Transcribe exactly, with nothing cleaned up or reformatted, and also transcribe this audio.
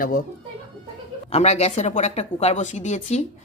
নেব। আমরা গ্যাসের ওপর একটা কুকার বসিয়ে দিয়েছি।